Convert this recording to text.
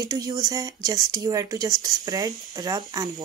To use है, just you have to just spread, rub and wash.